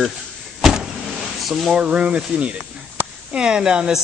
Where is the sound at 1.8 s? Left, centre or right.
Right.